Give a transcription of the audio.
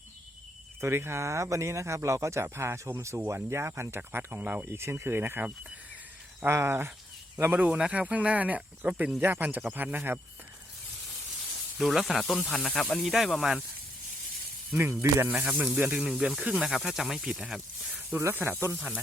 สวัสดีครับ วันนี้นะครับเราก็จะพาชมสวนหญ้าพันธุ์จักรพรรดิของเราอีกเช่นเคยนะครับ เรามาดูนะครับข้างหน้าเนี่ยก็เป็นหญ้าพันธุ์จักรพรรดินะครับ ดูลักษณะต้นพันธุ์นะครับ อันนี้ได้ประมาณ 1 เดือนนะครับ1 เดือนถึง1 เดือนครึ่งนะครับ ถ้าจำไม่ผิดนะครับ ดูลักษณะต้นพันธุ์นะ